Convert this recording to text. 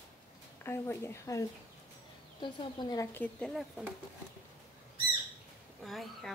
Ahí voy a dejar. Entonces voy a poner aquí el teléfono. Ay, ya.